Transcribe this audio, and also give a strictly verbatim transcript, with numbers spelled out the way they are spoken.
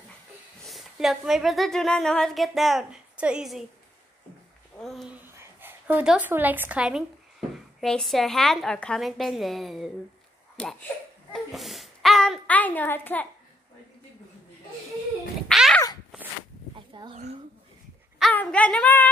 Look, my brother do not know how to get down. So easy. Who those who likes climbing, raise your hand or comment below. Um, I know how to climb. Ah! I fell. I'm gonna.